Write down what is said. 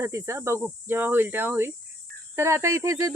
तिचं बघू, जेव्हा होईल तेव्हा होईल. तर आता इथे जे